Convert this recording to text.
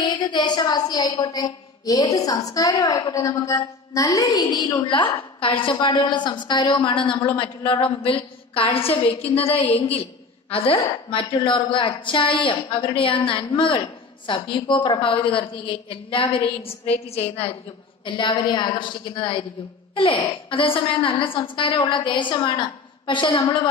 ഏത് ദേശവാസി ആയിക്കോട്ടെ, ഏത് സംസ്കാരമായിക്കോട്ടെ, നമുക്ക് നല്ല രീതിയിലുള്ള കാഴ്ചപ്പാടുകളും സംസ്കാരവുമാണ് നമ്മൾ മറ്റുള്ളവരുടെ മുമ്പിൽ കാഴ്ച വെക്കുന്നത് എങ്കിൽ അത് മറ്റുള്ളവർക്ക് അച്ചായം, അവരുടെ ആ നന്മകൾ സഭീകോ പ്രഭാവിത കർത്തിക, എല്ലാവരെയും ഇൻസ്പിറേറ്റ് ചെയ്യുന്നതായിരിക്കും, എല്ലാവരെയും ആകർഷിക്കുന്നതായിരിക്കും, അല്ലേ? അതേസമയം നല്ല സംസ്കാരമുള്ള ദേശമാണ്, പക്ഷെ നമ്മൾ